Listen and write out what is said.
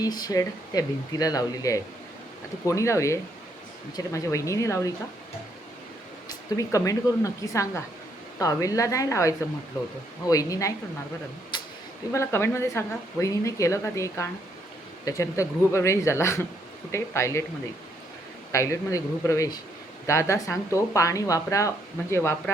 ही shade त्या भिंतीला लावलेली आहे. आता कोणी लावली आहे? विचार, माझ्या वहिनीने लावली का? तुम्ही कमेंट करून नक्की सांगा. टॉवेलला नाही लावायचं म्हटलं होतं, मग वहिनी नाही करणार बरं ना. तुम्ही मला कमेंटमध्ये सांगा, वहिनीने केलं का ते काण? त्याच्यानंतर गृहप्रवेश झाला. कुठे? टॉयलेटमध्ये. टॉयलेटमध्ये गृहप्रवेश. दादा सांगतो पाणी वापरा म्हणजे वापरा.